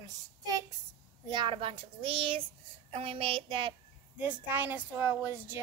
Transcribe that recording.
Sticks, we got a bunch of leaves, and we made that this dinosaur was